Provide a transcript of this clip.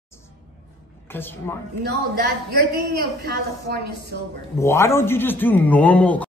Question mark? No, that you're thinking of California Silver. Why don't you just do normal?